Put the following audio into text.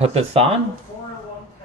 Put this on.